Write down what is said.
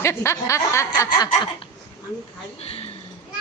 আমি খাই।